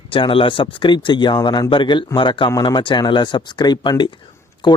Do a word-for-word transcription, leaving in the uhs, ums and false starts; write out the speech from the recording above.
சேனலை சப்ஸ்கிரைப் செய்யாத நண்பர்கள் மறக்காமல் நம்ம சேனலை சப்ஸ்கிரைப் பண்ணி.